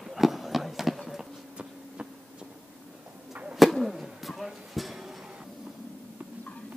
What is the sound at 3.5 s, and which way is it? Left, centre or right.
Bird, centre.